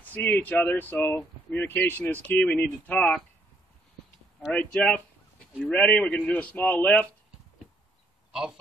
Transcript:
See each other, so communication is key. We need to talk. All right, Jeff, are you ready? We're going to do a small lift.